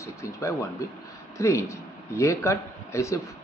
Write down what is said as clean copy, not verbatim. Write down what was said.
6 inch by 1 feet 3 inch. ये cut ऐसे।